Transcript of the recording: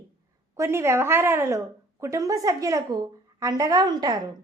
కొన్ని వ్యవహారాలలో కుటుంబ సభ్యులకు అండగా ఉంటారు.